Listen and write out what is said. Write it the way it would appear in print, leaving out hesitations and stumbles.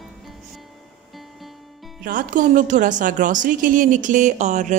रात को हम लोग थोड़ा सा ग्रॉसरी के लिए निकले और